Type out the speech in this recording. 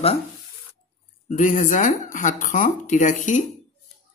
2783।